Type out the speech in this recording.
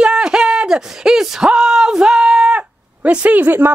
Your head. It's over. Receive it, mama.